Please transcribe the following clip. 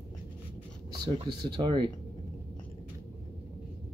Circus Atari.